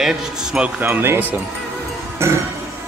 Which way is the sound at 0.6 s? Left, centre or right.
Right.